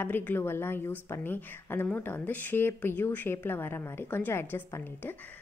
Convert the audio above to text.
Fabric க்ளூவெல்லாம் use பண்ணி அந்த மூட்டை வந்து ஷேப் you ஷேப்பில் வர மாதிரி கொஞ்சம் அட்ஜஸ்ட் பண்ணிவிட்டு.